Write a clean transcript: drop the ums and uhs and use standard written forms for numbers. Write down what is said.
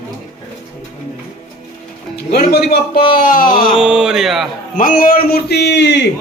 Ganpati Bappa Morya. Mangal Murti.